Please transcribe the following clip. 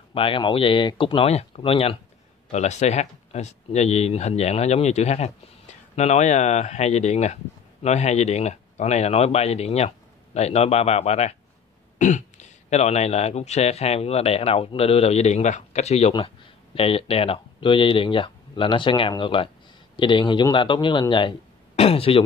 Ba cái mẫu dây cút nối nha, cút nối nhanh, gọi là CH, do vì hình dạng nó giống như chữ H ha. Nó nói hai dây điện nè, nói hai dây điện nè, còn này là nói ba dây điện nhau. Đây, nói ba vào ba ra. Cái loại này là cút CH2, chúng ta đè cái đầu, chúng ta đưa đầu dây điện vào. Cách sử dụng nè, đè đầu, đưa dây điện vào là nó sẽ ngàm ngược lại. Dây điện thì chúng ta tốt nhất lên vậy sử dụng.